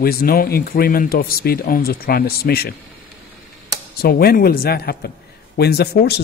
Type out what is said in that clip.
With no increment of speed on the transmission. So when will that happen? When the force